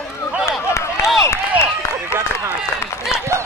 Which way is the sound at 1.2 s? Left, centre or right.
Left.